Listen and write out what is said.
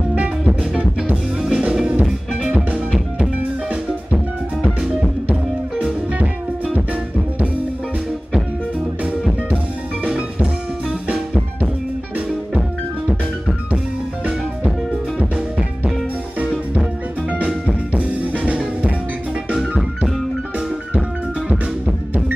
(no speech)